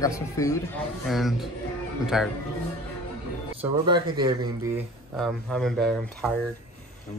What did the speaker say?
Got some food and I'm tired. So we're back at the Airbnb. I'm in bed. I'm tired.